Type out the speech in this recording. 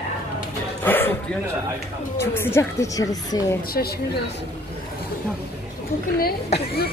Çok soğuk ya. Çok sıcaktı içerisi. Şaşkın biraz. Koku ne? Koku.